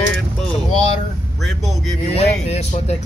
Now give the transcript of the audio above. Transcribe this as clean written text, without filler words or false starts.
Red Bull. Some water. Red Bull give you wings. That's what they